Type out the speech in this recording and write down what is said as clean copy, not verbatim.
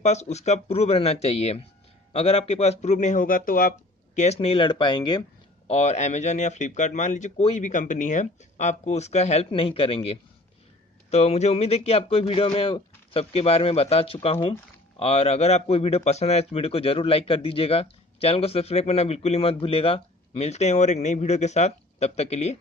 पास उसका प्रूफ रहना चाहिए। अगर आपके पास प्रूफ नहीं होगा तो आप केस नहीं लड़ पाएंगे और अमेजन या फ्लिपकार्ट मान लीजिए कोई भी कंपनी है आपको उसका हेल्प नहीं करेंगे। तो मुझे उम्मीद है कि आपको वीडियो में सबके बारे में बता चुका हूँ। और अगर आपको वीडियो पसंद आए तो वीडियो को ज़रूर लाइक कर दीजिएगा, चैनल को सब्सक्राइब करना बिल्कुल ही मत भूलिएगा। मिलते हैं और एक नई वीडियो के साथ, तब तक के लिए।